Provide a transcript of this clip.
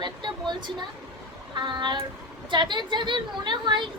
একটা বলছি না। আর যাদের যাদের মনে হয়।